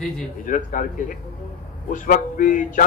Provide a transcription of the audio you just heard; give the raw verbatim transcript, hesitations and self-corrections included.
जी जी। हिजरत करके उस वक्त भी।